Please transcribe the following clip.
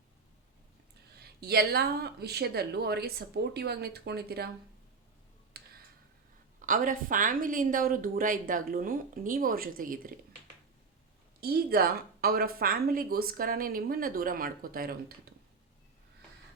ಎಲ್ಲ ವಿಷಯದಲ್ಲೂ ಅವರಿಗೆ ಸಪೋರ್ಟಿವ್ ಆಗಿ ನಿಂತ್ಕೊಂಡಿದ್ದೀರಾ. ಅವರ ಫ್ಯಾಮಿಲಿಯಿಂದ ಅವರು ದೂರ ಇದ್ದಾಗ್ಲೂ ನೀವು ಅವ್ರ ಜೊತೆಗಿದ್ರಿ. ಈಗ ಅವರ ಫ್ಯಾಮಿಲಿಗೋಸ್ಕರನೇ ನಿಮ್ಮನ್ನು ದೂರ ಮಾಡ್ಕೋತಾ ಇರೋವಂಥದ್ದು.